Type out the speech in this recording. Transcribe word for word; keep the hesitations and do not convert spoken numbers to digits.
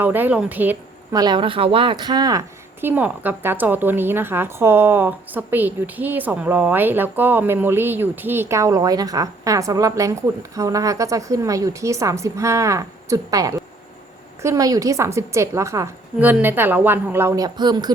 เราได้ลอง test มาแล้วนะคะว่าค่าที่เหมาะกับการ์ดจอตัวนี้นะคะ Core Speed อยู่ที่ สองร้อย แล้วก็ Memory อยู่ที่ เก้าร้อย นะคะอ่าสำหรับแรงขุดเขานะคะ ก็จะขึ้นมาอยู่ที่ สามสิบห้าจุดแปด ขึ้นมาอยู่ที่ สามสิบเจ็ด แล้วค่ะ เงินในแต่ละวันของเราเนี่ยเพิ่มขึ้น